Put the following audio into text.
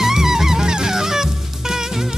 (no speech)